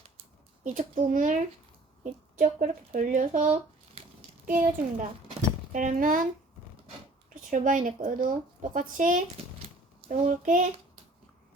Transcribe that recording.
이쪽 부분을 이쪽 이렇게 벌려서 끼워줍니다. 그러면 절반이 될 거도 똑같이 이렇게.